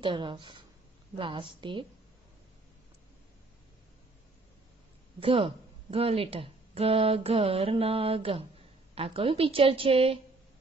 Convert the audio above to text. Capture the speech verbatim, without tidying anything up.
તરફ. લાસ્ટ એક ઘ, ઘ લેટર, ઘ ઘર ન ગ. આ કયું પિક્ચર છે?